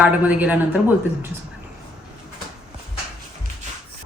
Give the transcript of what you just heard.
गार्डनमध्ये गेल्यानंतर बोलते तुमच्यासोबत.